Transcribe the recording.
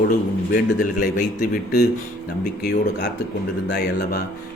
உன் வேண்டுதல்களை வைத்துவிட்டு நம்பிக்கையோடு காத்து கொண்டிருந்தாய் அல்லவா?